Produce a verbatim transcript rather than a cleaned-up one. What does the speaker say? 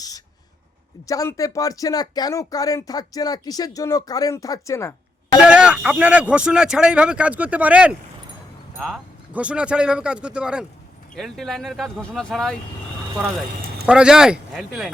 জানতে পারছে না কেন কারেন্ট থাকছে না, কিসের জন্য কারেন্ট থাকছে না। আপনারা আপনারা ঘোষণা ছাড়া এইভাবে কাজ করতে পারেন? হ্যাঁ। ঘোষণা ছাড়া এইভাবে কাজ করতে পারেন? এলটি লাইনের কাজ ঘোষণা ছাড়াই করা যায়। করা যায়? LT line.